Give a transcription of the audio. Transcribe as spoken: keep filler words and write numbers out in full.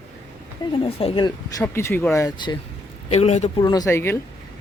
এখানে সাইকেল সব কিছুই করা যাচ্ছে। এগুলো হয়তো পুরনো সাইকেল।